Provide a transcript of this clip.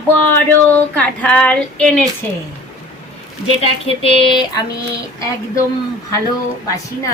বড় কাঁঠাল এনেছে, যেটা খেতে আমি একদম ভালোবাসি না।